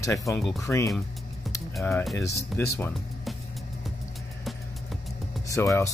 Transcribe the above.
Antifungal cream is this one. So I also